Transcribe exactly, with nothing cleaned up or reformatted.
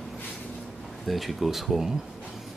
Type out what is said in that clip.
Then she goes home.